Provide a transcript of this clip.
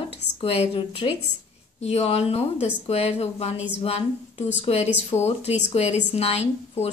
Square root tricks. You all know the square of 1 is 1, 2 square is 4, 3 square is 9, 4